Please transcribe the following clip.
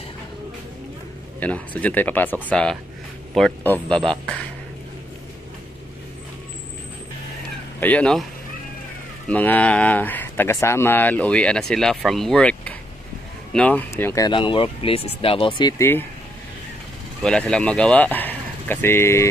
Yan o. So dyan tayo papasok sa Port of Babak. Ayun o. Mga taga-Samal, uwian na sila from work. No? Yung kanilang workplace is Davao City. Wala silang magawa kasi.